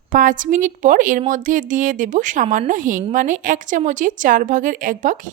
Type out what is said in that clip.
5 minute পর এর মধ্যে দিয়ে দেব সামান্য হিং, মানে 1 চামচের 4 ভাগের 1 ভাগ।